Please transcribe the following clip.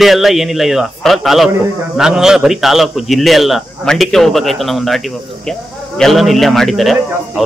ಎಲ್ಲ ಏನಿಲ್ಲ, ಇದು ಆಫ್ಟರ್ ತಾಲೂಕು ನಾಗಮಂಗಲ ಬರೀ ತಾಲೂಕು, ಜಿಲ್ಲೆ ಎಲ್ಲ ಮಂಡ್ಯಕ್ಕೆ ಹೋಗ್ಬೇಕಾಯ್ತು ನಾವು ಒಂದು RTO ಆಫೀಸ್ಗೆ, ಎಲ್ಲನೂ ಇಲ್ಲೇ ಮಾಡಿದ್ದಾರೆ.